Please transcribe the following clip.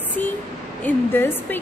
See in this